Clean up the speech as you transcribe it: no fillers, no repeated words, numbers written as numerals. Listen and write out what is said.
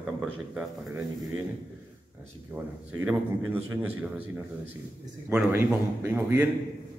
Están proyectadas para el año que viene. Así que bueno, seguiremos cumpliendo sueños si los vecinos lo deciden. Bueno, venimos bien.